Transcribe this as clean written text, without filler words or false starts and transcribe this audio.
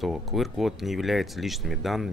Что QR-код не является личными данными.